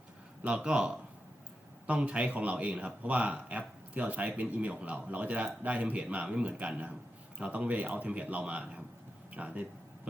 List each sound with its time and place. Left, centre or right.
0.4 s a man's voice: centre